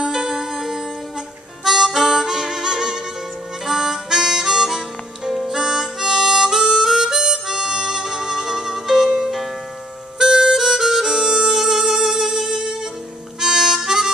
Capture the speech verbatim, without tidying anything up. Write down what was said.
(no speech)